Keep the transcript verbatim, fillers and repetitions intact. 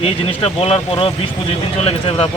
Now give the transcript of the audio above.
এই জিনিসটা বলার পরও বিশ পঁচিশ দিন চলে গেছে, তারপর।